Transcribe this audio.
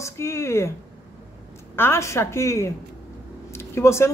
Que acha que você não